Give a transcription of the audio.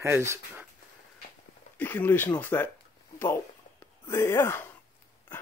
You can loosen off that bolt there.